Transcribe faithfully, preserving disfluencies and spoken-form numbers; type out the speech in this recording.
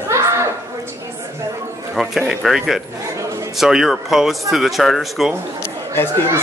Okay, very good. So you're opposed to the charter school? Est-ce que.